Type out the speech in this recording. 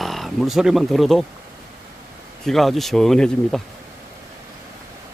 물소리만 들어도 귀가 아주 시원해집니다.